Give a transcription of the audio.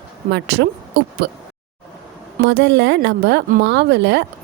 மற்றும் உப்பு. முதல்ல நம்ம மாவில்.